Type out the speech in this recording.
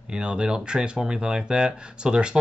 You know, they don't transform anything like that. So they're supposed